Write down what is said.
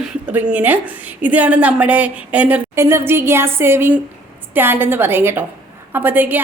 റിങ്ങിന്. ഇതാണ് നമ്മുടെ energy gas saving stand എന്ന് പറയും കേട്ടോ. അപ്പോഴത്തേക്ക്.